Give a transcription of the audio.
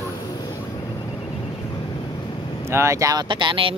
Rồi chào tất cả anh em.